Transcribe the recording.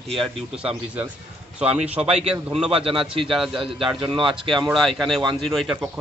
Here due to some reasons. So আমি সবাইকে ধন্যবাদ জানাচ্ছি যার জন্য আজকে আমরা এখানে 108-এর পক্ষ।